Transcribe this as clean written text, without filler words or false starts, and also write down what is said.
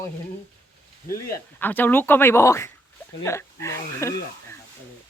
มองเห็น เลือด เอาเจ้าลุกก็ไม่บอก เขาเรียกมองเห็นเลือดนะครับก็เลย